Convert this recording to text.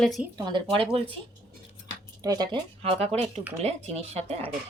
বলেছি, তোমাদের পরে বলছি। তো এটাকে হালকা করে একটু গুলে চিনির সাথে আগে।